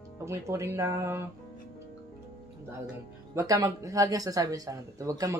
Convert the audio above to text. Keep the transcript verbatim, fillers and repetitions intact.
Huwag mo ituring na, ang tawag doon. Huwag ka mag, lagi nga sinasabi sa akin, huwag ka mag